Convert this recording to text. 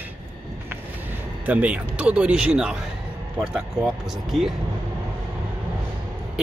Também, ó, todo original. Porta-copos aqui.